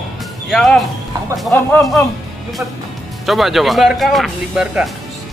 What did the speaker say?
Ya Om. Om. Coba. Di Barca Om, di Barca.